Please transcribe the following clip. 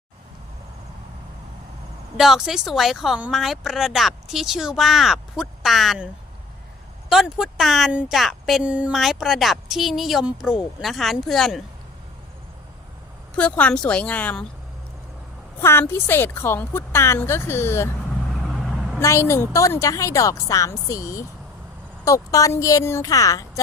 ดอกสวยๆของไม้ประดับที่ชื่อว่าพุดตาน ต้นพุดตานจะเป็นไม้ประดับที่นิยมปลูกนะคะเพื่อน เพื่อความสวยงาม ความพิเศษของพุดตานก็คือ ในหนึ่งต้นจะให้ดอกสามสี ตกตอนเย็นค่ะจะ